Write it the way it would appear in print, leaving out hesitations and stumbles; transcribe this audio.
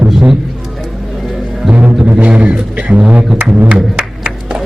కృషి, రేవంత్ రెడ్డి గారి నాయకత్వంలో.